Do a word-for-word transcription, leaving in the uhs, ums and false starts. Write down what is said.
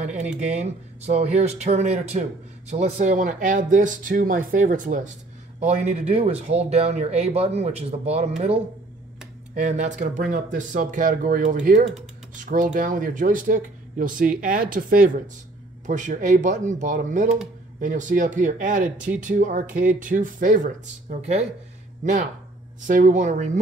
Any game. So here's Terminator two. So let's say I want to add this to my favorites list. All you need to do is hold down your A button, which is the bottom middle, and that's gonna bring up this subcategory over here. Scroll down with your joystick, you'll see add to favorites. Push your A button, bottom middle, and you'll see up here, added T two Arcade to favorites, okay? Now, say we wanna remove